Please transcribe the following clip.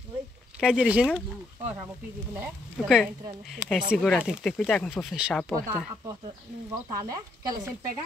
Quer dirigir, não? Ó, já é um perigo, né? O quê? É, segurar, tem que ter cuidado quando for fechar a porta. A porta não voltar, né? Porque ela sempre pega.